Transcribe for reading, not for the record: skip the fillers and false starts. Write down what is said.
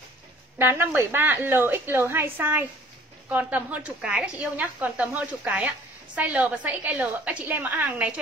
Đá 573 LXL 2 size. Còn tầm hơn chục cái các chị yêu nhá, còn tầm hơn chục cái ạ. Size L và size XL các chị lên mã hàng này cho.